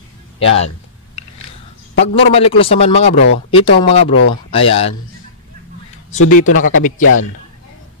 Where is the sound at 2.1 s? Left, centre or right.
Centre.